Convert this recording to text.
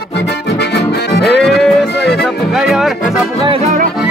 Eso, esa pucaya, a ver, esa pucaya, cabrón.